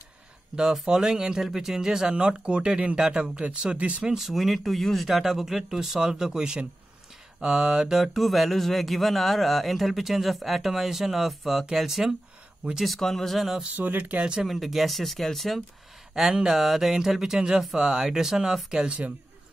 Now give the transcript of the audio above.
The following enthalpy changes are not quoted in data booklet. So this means we need to use data booklet to solve the question. The two values were given are enthalpy change of atomization of calcium, which is conversion of solid calcium into gaseous calcium, and the enthalpy change of hydration of calcium.